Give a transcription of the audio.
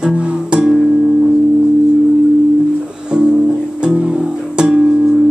(no speech)